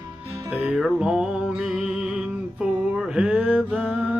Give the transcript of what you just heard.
They are longing for heaven.